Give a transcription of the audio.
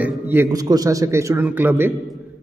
ये गुजकोसा का student club है।